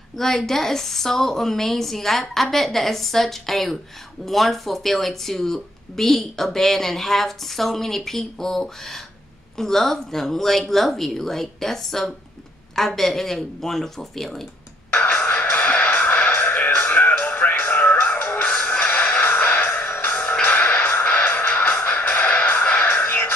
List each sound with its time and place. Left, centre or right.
0.2 s speech: centre
14.9 s music: left
15.5 s music: left